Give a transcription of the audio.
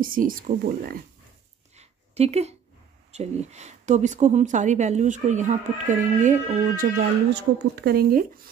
इसी इसको बोलना है, ठीक है। चलिए, तो अब इसको हम सारी वैल्यूज़ को यहाँ पुट करेंगे और जब वैल्यूज़ को पुट करेंगे।